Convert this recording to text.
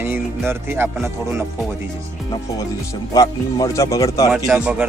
એની અંદરથી આપણને થોડો નફો વધી જશે. નફો વધી જશે, મરચા બગડતા અટકી જશે. મરચા બગડ.